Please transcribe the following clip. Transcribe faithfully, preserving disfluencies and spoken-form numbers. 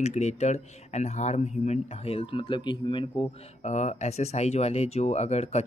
Greater and harm human health, मतलब कि human को ऐसे साइज वाले जो अगर।